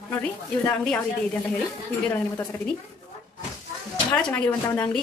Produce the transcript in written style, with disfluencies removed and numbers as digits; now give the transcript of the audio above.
ನೋಡ್ರಿ, ಇವ್ರದ ಅಂಗಡಿ ಯಾವ ರೀತಿ ಇದೆ ಅಂತ ಹೇಳಿ ಈ ವಿಡಿಯೋದೊಳಗೆ ನಿಮಗೆ ತೋರ್ಸಕತ್ತೀನಿ. ಬಹಳ ಚೆನ್ನಾಗಿರುವಂಥ ಒಂದು ಅಂಗಡಿ.